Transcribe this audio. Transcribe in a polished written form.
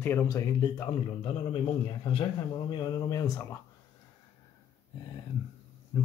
Beter de sig lite annorlunda när de är många kanske än vad de gör när de är ensamma. Nu